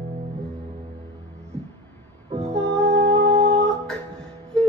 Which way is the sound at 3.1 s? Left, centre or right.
Right.